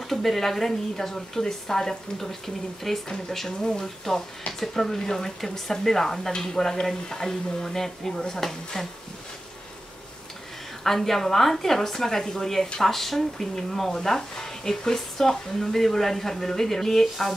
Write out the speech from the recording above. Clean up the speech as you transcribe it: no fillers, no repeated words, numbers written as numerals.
Molto bere la granita, soprattutto d'estate, appunto perché mi rinfresca, mi piace molto. Se proprio vi devo mettere questa bevanda, vi dico la granita al limone, rigorosamente. Andiamo avanti, la prossima categoria è fashion, quindi moda, e questo non vedevo l'ora di farvelo vedere. Le